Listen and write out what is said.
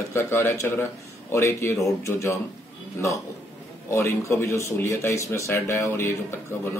का कार्य चल रहा है और एक ये रोड जो जाम ना हो और इनको भी जो सहूलियत है इसमें सेड है और ये जो पटका बना।